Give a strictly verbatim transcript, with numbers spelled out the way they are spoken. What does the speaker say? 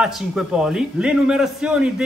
A cinque poli. Le numerazioni dei